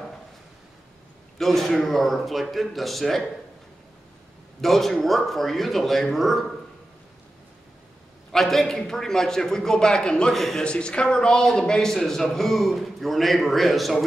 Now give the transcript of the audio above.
Those who are afflicted, the sick. Those who work for you, the laborer. I think he pretty much, if we go back and look at this, he's covered all the bases of who your neighbor is. So